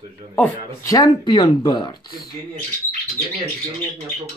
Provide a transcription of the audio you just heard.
Of champion birds. Genetinė.